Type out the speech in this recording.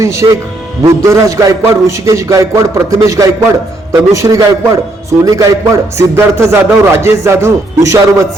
Shaikh, Buddhraj Gaikwad, Rishikesh Gaikwad, Prathamesh Gaikwad, Tanushree Gaikwad, Sony Gaikwad, Siddharth Jadhav, Rajesh Jadhav, Tushar Vatsa.